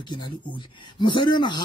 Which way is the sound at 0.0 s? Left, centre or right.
Centre.